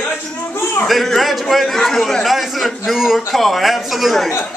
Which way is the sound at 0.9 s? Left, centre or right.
Centre.